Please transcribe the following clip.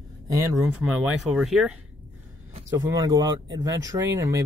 And room for my wife over here. So if we want to go out adventuring and maybe